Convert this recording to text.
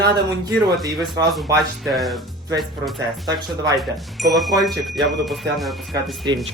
Надо монтувати, і ви сразу бачите весь процес. Так що давайте, колокольчик, я буду постійно випускати стрімчики.